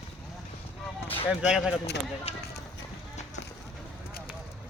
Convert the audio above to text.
জায়গা জায়গা তুমি জায়গা।